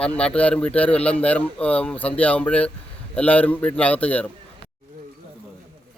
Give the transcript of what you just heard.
നാട്ടുകാരും വീട്ടുകാരും എല്ലാം നേരം സന്ധ്യ ആകുമ്പോഴേ എല്ലാവരും വീട്ടിനകത്ത് കയറും.